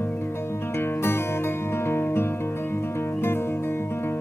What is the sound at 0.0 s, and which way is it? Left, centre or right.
Music, left.